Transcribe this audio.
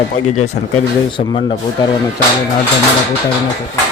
પગી જશે અને કરી દીધું છે મંડપ ઉતારવાનું ચાલુ ને અડધા મંડપ ઉતારી નાખ્યો.